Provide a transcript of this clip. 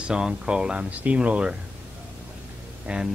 Song called I'm a Steamroller. And